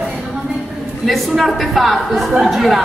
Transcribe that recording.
Nessun artefatto sfuggirà.